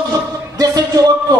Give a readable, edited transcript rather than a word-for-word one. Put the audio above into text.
দেশের যে ঐক্য।